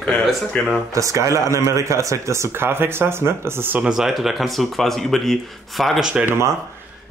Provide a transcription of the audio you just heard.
Weißt du? Genau. Das Geile an Amerika ist halt, dass du Carfax hast, ne? Das ist so eine Seite, da kannst du quasi über die Fahrgestellnummer